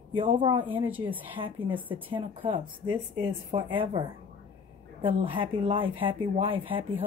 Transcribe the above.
Your overall energy is happiness, the Ten of Cups. This is forever. The happy life, happy wife, happy husband.